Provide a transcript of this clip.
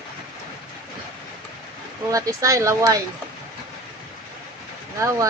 Mga tisay, laway. Laway.